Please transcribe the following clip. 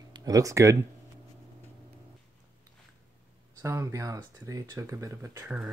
It looks good. So I'm gonna be honest, today took a bit of a turn.